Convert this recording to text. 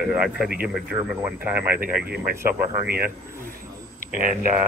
I tried to give him a German one time. I think I gave myself a hernia. And